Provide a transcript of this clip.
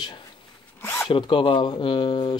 Środkowa.